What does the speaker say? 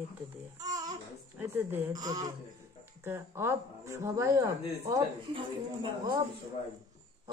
এটা দে, এটা দে, এটা দে। অফ, সবাই of, of, of.